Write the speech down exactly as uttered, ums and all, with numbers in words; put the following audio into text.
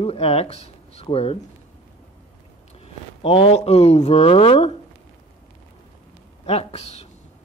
X squared all over x.